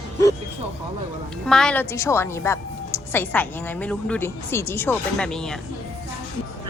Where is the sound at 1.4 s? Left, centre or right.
Centre.